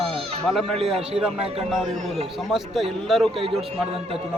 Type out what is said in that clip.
ಬಾಲಂನಹಳ್ಳಿಯ ಶ್ರೀರಾಮ್ ನಾಯಕಣ್ಣವ್ರು ಇರ್ಬೋದು, ಸಮಸ್ತ ಎಲ್ಲರೂ ಕೈ ಜೋಡಿಸಿ ಮಾಡಿದಂಥ ಚುನಾವಣೆ.